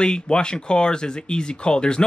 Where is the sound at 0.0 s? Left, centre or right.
Left.